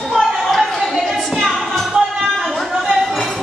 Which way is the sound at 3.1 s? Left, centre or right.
Centre.